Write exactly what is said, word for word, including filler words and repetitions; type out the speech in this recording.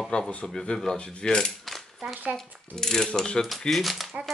Ma prawo sobie wybrać dwie saszetki. Dwie saszetki.